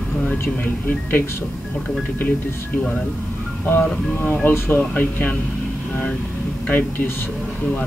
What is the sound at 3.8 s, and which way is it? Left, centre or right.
Speech, left.